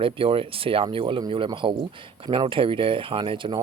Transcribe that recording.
ပြောတဲ့ဆရာမျိုးအဲ့လိုမျိုးလည်းမဟုတ်ဘူး။ခင်ဗျားတို့ထည့်ပြီးတဲ့ဟာနဲ့ကျွန်တော်။